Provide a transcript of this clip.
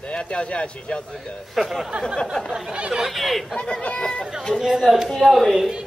等一下掉下来取消资格。这么硬。今天的第二名。